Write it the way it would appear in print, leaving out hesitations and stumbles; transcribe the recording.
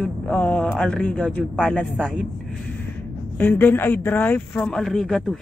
Al Rigga jud Palace side. And then I drive from Al Rigga to